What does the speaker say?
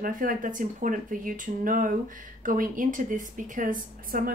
And I feel like that's important for you to know going into this, because some of